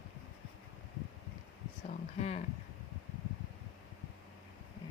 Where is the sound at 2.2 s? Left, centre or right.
Left.